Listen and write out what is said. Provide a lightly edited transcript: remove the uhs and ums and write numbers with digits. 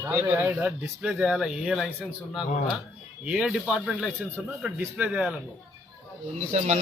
Display చేయాలి. ఏ licence ఉన్నా కూడా, ఏ డిపార్ట్మెంట్ లైసెన్స్ ఉన్నా అక్కడ డిస్ప్లే చేయాలి నువ్వు. ఉంది సార్ మన.